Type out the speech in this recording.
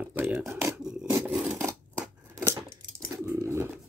Apa ya?